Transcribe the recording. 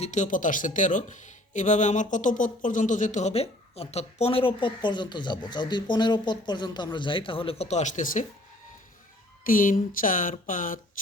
দ্বিতীয় পদ আসছে 13। এভাবে আমার কত পদ পর্যন্ত যেতে হবে? অর্থাৎ 15 পদ পর্যন্ত যাব। যদি 15 পদ পর্যন্ত আমরা যাই তাহলে কত আসতেছে? 3, 4, 5।